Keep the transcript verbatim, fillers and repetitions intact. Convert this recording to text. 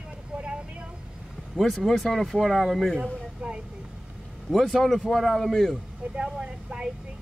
You want a four dollar meal? What's what's on the four dollar meal? Double and a spicy. What's on the four dollar meal? A double and a spicy.